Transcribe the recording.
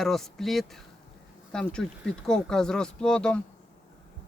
Розплід, там чуть підковка з розплодом.